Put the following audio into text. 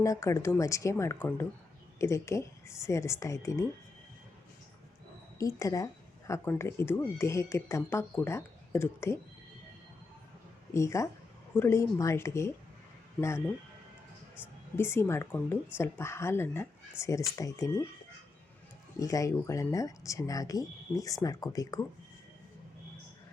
ಕಡಿದು ಮಜ್ಜಿಗೆ ಮಾಡಿಕೊಂಡು ಇದಕ್ಕೆ ಸೇರಿಸ್ತಾ ಇದ್ದೀನಿ. ಈ ಥರ ಹಾಕ್ಕೊಂಡ್ರೆ ಇದು ದೇಹಕ್ಕೆ ತಂಪಾಗಿ ಕೂಡ ಇರುತ್ತೆ. ಈಗ ಹುರುಳಿ ಮಾಲ್ಟ್ಗೆ ನಾನು ಬಿಸಿ ಮಾಡಿಕೊಂಡು ಸ್ವಲ್ಪ ಹಾಲನ್ನು ಸೇರಿಸ್ತಾ ಇದ್ದೀನಿ. ಈಗ ಇವುಗಳನ್ನು ಚೆನ್ನಾಗಿ ಮಿಕ್ಸ್ ಮಾಡ್ಕೋಬೇಕು.